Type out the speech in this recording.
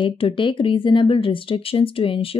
To take reasonable restrictions to ensure.